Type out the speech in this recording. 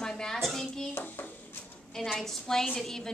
My math thinking, and I explained it even.